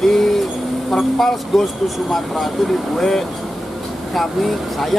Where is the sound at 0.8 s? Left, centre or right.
Centre.